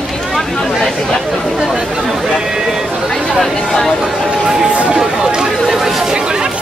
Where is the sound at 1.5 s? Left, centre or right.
Centre.